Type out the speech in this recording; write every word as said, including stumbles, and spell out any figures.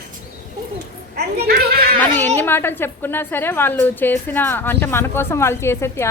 మనం ఎన్ని మాటలు చెప్పుకున్నా సరే వాళ్ళు చేసిన, అంటే మన కోసం వాళ్ళు చేసే త్యాగం.